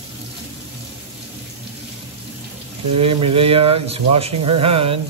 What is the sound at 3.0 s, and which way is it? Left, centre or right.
Speech, right.